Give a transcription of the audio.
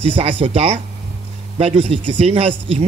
Sie saß so da, weil du es nicht gesehen hast. Ich